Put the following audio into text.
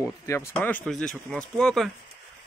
Вот, я посмотрел, что здесь вот у нас плата.